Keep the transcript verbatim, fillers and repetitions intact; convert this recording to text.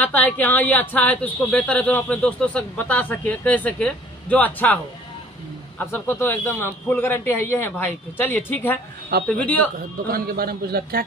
आता है कि हाँ ये अच्छा है तो इसको बेहतर है तो हम अपने दोस्तों से बता सके, कह सके जो अच्छा हो। आप सबको तो एकदम फुल गारंटी है ये है भाई। चलिए ठीक है, आप तो वीडियो दुकान के बारे में पूछ क्या।